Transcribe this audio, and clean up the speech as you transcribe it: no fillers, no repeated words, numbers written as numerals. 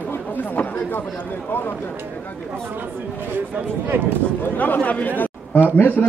May.